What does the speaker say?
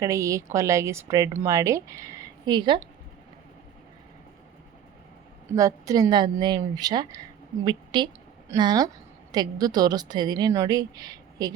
ಕಡೆ ಈಕ್ವಲಾಗಿ ಸ್ಪ್ರೆಡ್ ಮಾಡಿ ಈಗ ಒಂದು 10ರಿಂದ 15 ನಿಮಿಷ ಬಿಟ್ಟು ನಾನು ತೆಗೆದು ತೋರಿಸ್ತಾ ಇದ್ದೀನಿ ನೋಡಿ. ಈಗ.